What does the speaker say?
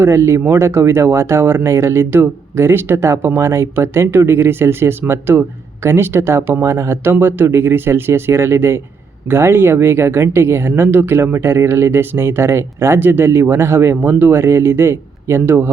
ಬೆಂಗಳೂರಲ್ಲಿ ಮೋಡ ಕವಿದ ವಾತಾವರಣ ಇರಲಿದ್ದು, ಗರಿಷ್ಠ ತಾಪಮಾನ 28 ಡಿಗ್ರಿ ಸೆಲ್ಸಿಯಸ್ ಮತ್ತು ಕನಿಷ್ಠ ತಾಪಮಾನ 19 ಡಿಗ್ರಿ ಸೆಲ್ಸಿಯಸ್ ಇರಲಿದೆ. ಗಾಳಿಯ ವೇಗ ಗಂಟೆಗೆ 11 ಕಿಲೋಮೀಟರ್ ಇರಲಿದೆ. ಸ್ನೇಹಿತರೆ, ರಾಜ್ಯದಲ್ಲಿ ಒಣಹವೆ ಮುಂದುವರಿಯಲಿದೆ ಎಂದು.